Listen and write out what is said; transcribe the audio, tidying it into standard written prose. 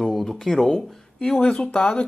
do Kinroo, e o resultado é